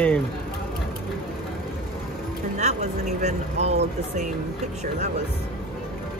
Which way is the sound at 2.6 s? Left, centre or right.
Right.